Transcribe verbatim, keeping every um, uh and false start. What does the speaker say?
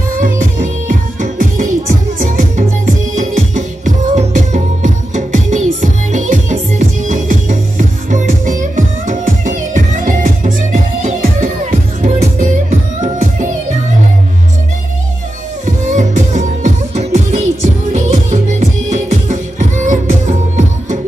मेरी चूड़ी बजेगी।